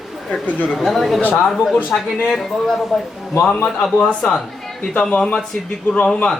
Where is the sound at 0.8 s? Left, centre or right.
Centre.